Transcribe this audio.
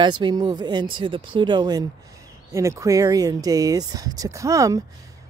As we move into the Pluto in Aquarian days to come,